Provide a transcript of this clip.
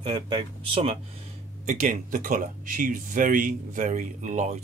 About Summer, again, the colour. She's very, very light.